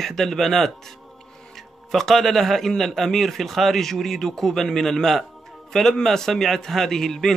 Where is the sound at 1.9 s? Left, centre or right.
Centre.